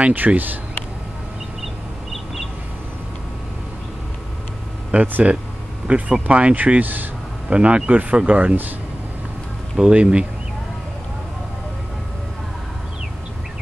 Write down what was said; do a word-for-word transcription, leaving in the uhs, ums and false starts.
Pine trees. That's it. Good for pine trees, but not good for gardens. Believe me.